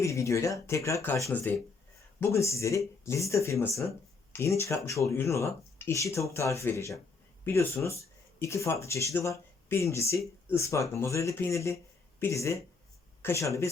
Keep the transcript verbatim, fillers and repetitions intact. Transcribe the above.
Bir videoyla tekrar karşınızdayım. Bugün sizlere Lezita firmasının yeni çıkartmış olduğu ürün olan içli tavuk tarifi vereceğim. Biliyorsunuz iki farklı çeşidi var. Birincisi ıspanaklı mozzarella peynirli, birisi de kaşarlı ve